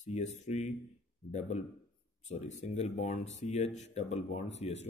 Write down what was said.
CH3 double, sorry, single bond CH double bond CH2.